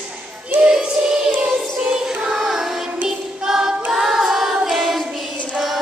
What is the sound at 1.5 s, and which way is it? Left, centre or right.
Music, centre.